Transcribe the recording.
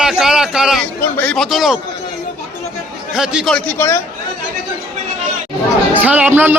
কারা কারা কোন এই ভদ্রলোক? হ্যাঁ, কি করে কি করে স্যার আপনার?